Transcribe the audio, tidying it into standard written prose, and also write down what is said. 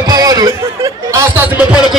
Pawano. All Stars mepɔne.